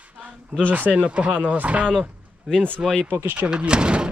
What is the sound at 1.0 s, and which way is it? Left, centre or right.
Speech, right.